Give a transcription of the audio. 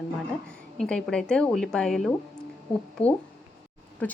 అనమాట. ఇంకా ఇప్పుడైతే ఉల్లిపాయలు, ఉప్పు, రుచి.